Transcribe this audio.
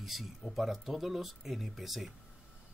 O para todos los NPC.